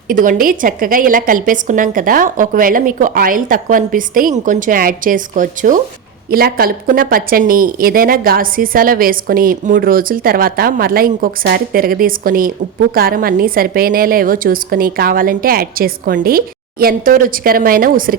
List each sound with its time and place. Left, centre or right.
0.1 s a woman's voice: right